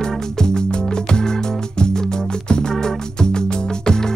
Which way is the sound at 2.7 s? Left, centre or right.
Centre.